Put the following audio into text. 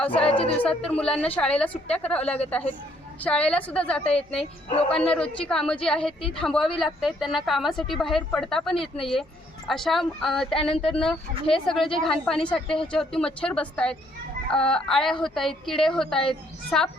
पावसाळ्याच्या दिवसात तर मुलांना शाळेला सुट्ट्या कराव्या लागत आहेत, शाळेला सुद्धा जाता येत नाही. लोकांना रोजची कामं जी आहेत ती थांबवावी लागत आहेत, त्यांना कामासाठी बाहेर पडता पण येत नाही आहे. अशा त्यानंतरनं हे सगळं जे घाण पाणी साठते ह्याच्यावरती मच्छर बसत आहेत, आळ्या होत आहेत, किडे होत आहेत, साप.